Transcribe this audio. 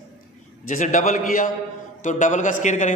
जैसे डबल किया तो डबल का स्क्वायर करेंगे।